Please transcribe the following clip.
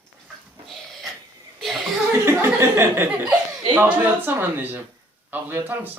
Havlu yatsam anneciğim. Havlu yatar mısın?